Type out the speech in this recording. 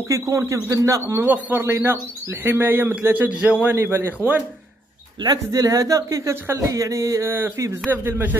وكيكون كيف قلنا موفر لنا الحماية من ثلاثة جوانب الاخوان. العكس ديال هذا كي كتخليه يعني فيه بزاف ديال المشاكل.